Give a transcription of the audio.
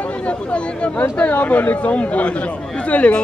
Antenne abolekisa mokolo biso eleka.